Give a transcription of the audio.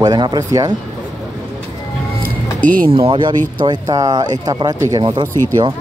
Pueden apreciar. Y no había visto esta práctica en otro sitio.